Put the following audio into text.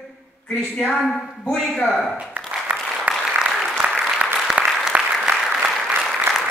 Cristian Buică.